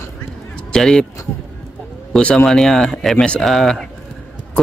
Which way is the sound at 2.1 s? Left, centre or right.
Centre.